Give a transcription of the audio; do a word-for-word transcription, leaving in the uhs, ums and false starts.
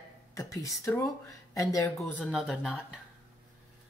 The piece through, and there goes another knot.